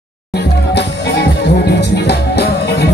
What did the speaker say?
(no speech)